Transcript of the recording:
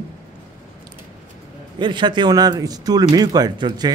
এর সাথে ওনার স্টুল মিউকয়েড চলছে।